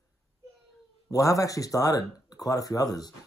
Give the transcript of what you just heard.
Well, I have actually started quite a few others.